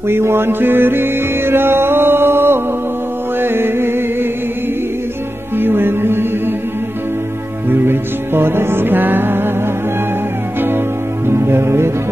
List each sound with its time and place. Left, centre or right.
0.1 s music: right
5.6 s music: right
7.7 s music: right
11.2 s music: right